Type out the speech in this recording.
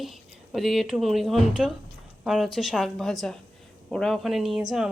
ওদিকে একটু মুড়িঘণ্ট আর হচ্ছে শাক ভাজা, ওরা ওখানে নিয়ে যায়।